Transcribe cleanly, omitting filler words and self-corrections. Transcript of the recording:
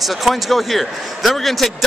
So coins go here. Then we're going to take